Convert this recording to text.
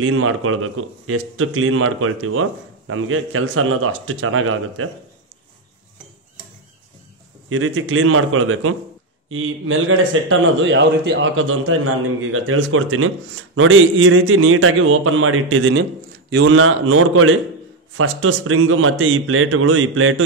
Clean ಮಾಡ್ಕೊಳ್ಬೇಕು. ಎಷ್ಟು clean ಮಾಡ್ಕೊಳ್ತೀವೋ ನಮಗೆ ಕೆಲಸ ಅನ್ನೋದು ಅಷ್ಟು ಚೆನ್ನಾಗಾಗುತ್ತೆ. ಈ ರೀತಿ ಕ್ಲೀನ್ ಮಾಡ್ಕೊಳ್ಬೇಕು. ಈ ಮೇಲ್ಗಡೆ ಸೆಟ್ ಅನ್ನೋದು ಯಾವ ರೀತಿ ಹಾಕೋದು ಅಂತ ನಾನು ನಿಮ್ಗೆ ಈಗ ತಿಳಿಸ್ಕೊಡ್ತೀನಿ. ನೋಡಿ, ಈ ರೀತಿ ನೀಟಾಗಿ ಓಪನ್ ಮಾಡಿ ಇಟ್ಟಿದ್ದೀನಿ. ಇವನ್ನ ನೋಡ್ಕೊಳ್ಳಿ. ಫಸ್ಟು ಸ್ಪ್ರಿಂಗು ಮತ್ತು ಈ ಪ್ಲೇಟುಗಳು, ಈ ಪ್ಲೇಟು.